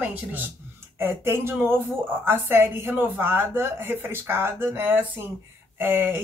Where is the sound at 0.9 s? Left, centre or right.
Right.